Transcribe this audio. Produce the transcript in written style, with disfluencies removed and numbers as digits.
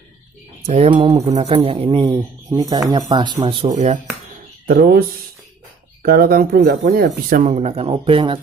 Saya mau menggunakan yang ini. Ini kayaknya pas masuk ya. Terus kalau Kang Bro nggak punya ya bisa menggunakan obeng.